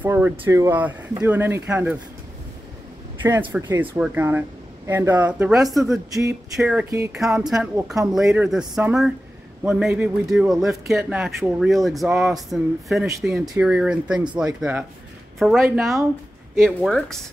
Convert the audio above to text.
Forward to doing any kind of transfer case work on it. And the rest of the Jeep Cherokee content will come later this summer when maybe we do a lift kit and actual real exhaust and finish the interior and things like that. For right now, it works.